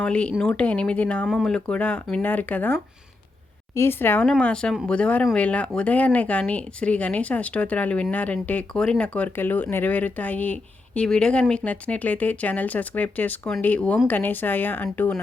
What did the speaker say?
108 నామములు కూడా విన్నారు కదా. ఈ శ్రావణ మాసం బుధవారం వేళ ఉదయాన్నే కానీ శ్రీ గణేశ అష్టోత్తరాలు విన్నారంటే కోరిన కోరికలు నెరవేరుతాయి. ఈ వీడియో కానీ మీకు నచ్చినట్లయితే ఛానల్ సబ్స్క్రైబ్ చేసుకోండి. ఓం గణేశాయ అంటూ.